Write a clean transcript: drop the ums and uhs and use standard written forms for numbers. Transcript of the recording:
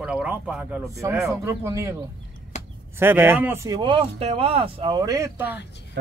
Colaboramos para sacar los videos. Somos un grupo unido. Se ve. Digamos, si vos te vas ahorita.